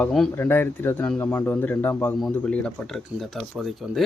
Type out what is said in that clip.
பாகமும் 2024ஆம் ஆண்டு வந்து ரெண்டாம் பாகமும் வந்து வெளியிடப்பட்டிருக்குங்க தற்போதைக்கு வந்து.